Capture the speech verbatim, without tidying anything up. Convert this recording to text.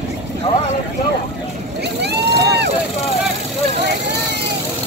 All right, let's go.